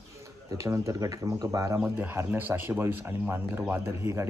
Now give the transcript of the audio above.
त्याच्यानंतर गट क्रमांक 12मध्ये हरण्या 622 आणि मानघर वादल ही गाडी.